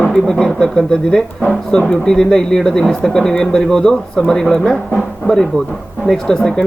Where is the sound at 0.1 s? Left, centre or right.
Centre.